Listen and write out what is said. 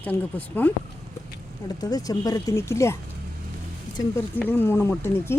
சங்கு புஷ்பம். அடுத்தது செம்பருத்தி நிற்கில்லையா, செம்பருத்திலையும் 3 மொட்டு நிற்கி.